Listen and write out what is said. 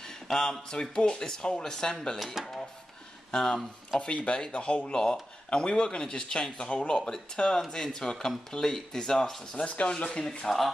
So we bought this whole assembly off eBay, the whole lot, and we were going to just change the whole lot, but it turns into a complete disaster. So let's go and look in the car.